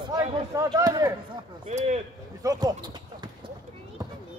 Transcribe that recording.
Ajde sad dalje! Visoko!